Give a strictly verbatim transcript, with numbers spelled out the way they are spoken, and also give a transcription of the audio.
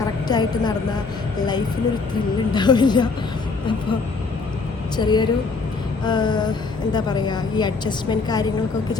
കറക്റ്റായിട്ട് നടന്ന ലൈഫിനൊരു ത്രില്ലുണ്ടാവില്ല. അപ്പോൾ ചെറിയൊരു, എന്താ പറയുക, ഈ അഡ്ജസ്റ്റ്മെൻറ്റ് കാര്യങ്ങൾക്കൊക്കെ.